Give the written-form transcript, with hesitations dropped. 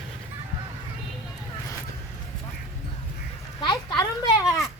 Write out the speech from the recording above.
Guys, கரும்பு.